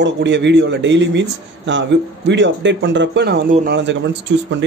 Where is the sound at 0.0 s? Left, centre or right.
Right.